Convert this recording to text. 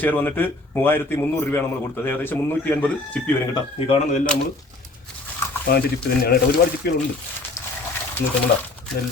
Share വന്നിട്ട് 3300 രൂപയാണ് നമ്മൾ കൊടുത്തത്. ഏകദേശം 350 ചിപ്പി വരും കേട്ടോ. ഈ കാണുന്നതെല്ലാം നമ്മൾ വാങ്ങിച്ച ചിപ്പി തന്നെയാണ് കേട്ടോ. ഒരുപാട് ചിപ്പികളുണ്ട്. 150.